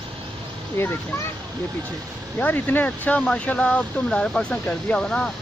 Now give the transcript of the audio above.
ये देखें, ये पीछे यार इतने अच्छा माशाल्लाह अब तो मीनार पाकिस्तान कर दिया हुआ ना।